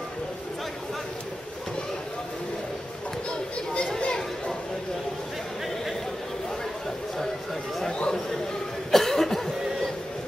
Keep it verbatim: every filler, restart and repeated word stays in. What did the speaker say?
Sakin, sakin, sakin.